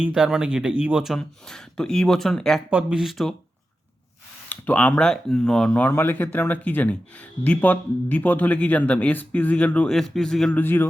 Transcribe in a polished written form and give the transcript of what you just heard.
তার মানে কি? এটা ই বচন। তো ই বচন এক পদ বিশিষ্ট। তো আমরা নর্মালের ক্ষেত্রে আমরা কি জানি? দ্বিপদ হলে কি জানতাম? SP is equal to 0।